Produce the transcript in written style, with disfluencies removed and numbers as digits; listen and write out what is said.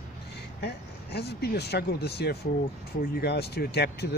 Has it been a struggle this year for you guys to adapt to